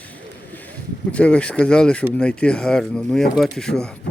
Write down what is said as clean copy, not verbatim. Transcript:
Ну, це ви ж сказали, щоб знайти гарно. Ну, я бачу, що.